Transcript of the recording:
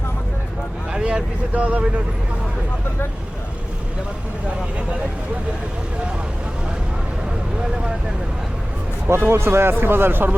গাড়ি আর পিছে যাওয়া যাবে না। কত বলছে ভাই আজকে বাজার? সর্ব?